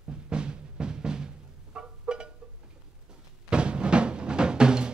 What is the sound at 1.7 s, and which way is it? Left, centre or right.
Music, right.